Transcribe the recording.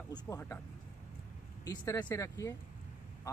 उसको हटा दीजिए। इस तरह से रखिए।